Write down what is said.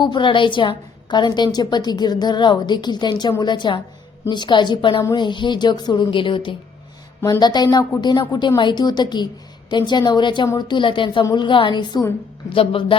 खूप रडायच्या, कारण त्यांचे पती गिरधरराव देखील त्यांच्या मुलाच्या निष्काळजीपणामुळे हे जग सोडून गेले होते. मंदाताईंना कुठे ना कुठे माहिती होतं की त्यांच्या नवऱ्याच्या मृत्यूला त्यांचा मुलगा आणि सून जबाबदार.